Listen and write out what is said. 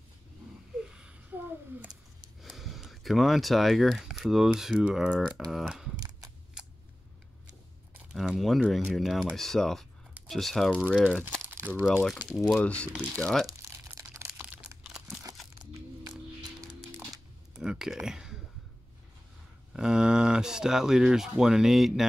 Come on, Tiger. For those who are, and I'm wondering here now myself, just how rare the relic was that we got. Okay. Stat leaders 1 and 8,